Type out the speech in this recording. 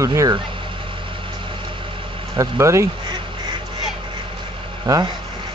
Here. That's Buddy? Huh?